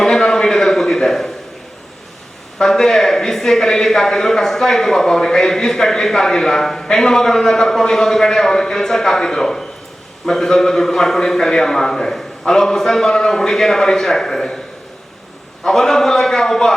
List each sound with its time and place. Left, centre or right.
0.0 s a sound: centre
2.6 s a man's voice: centre
15.6 s a man's voice: centre